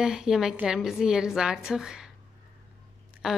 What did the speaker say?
Yemeklerimizi yeriz artık.